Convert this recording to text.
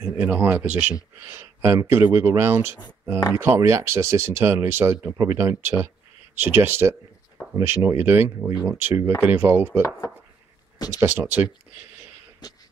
in a higher position. Give it a wiggle round. You can't really access this internally, so I probably don't suggest it unless you know what you're doing or you want to get involved, but it's best not to.